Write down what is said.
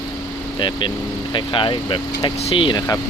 แต่เป็นคล้ายๆแบบแท็กซี่นะครับ